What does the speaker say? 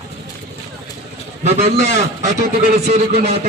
ನಮ್ಮೆಲ್ಲ ಅತಿಥಿಗಳು ಸೇರಿಕೊಂಡು ಆಟ.